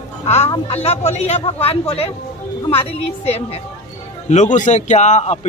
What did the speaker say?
हम अल्लाह बोले या भगवान बोले, हमारे लिए सेम है। लोगों से क्या अपील?